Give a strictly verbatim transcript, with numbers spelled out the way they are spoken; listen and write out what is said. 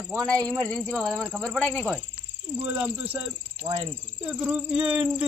Phone આવી ઇમરજન્સીમાં, તમને ખબર પડે કે નહીં કોઈ? ગોદામ તો સાહેબ કોઈ નથી. એક રૂપિયો નથી.